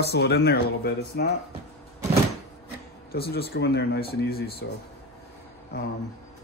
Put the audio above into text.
Wrestle it in there a little bit. It's not, it doesn't just go in there nice and easy, so.